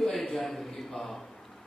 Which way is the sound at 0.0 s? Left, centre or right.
Centre.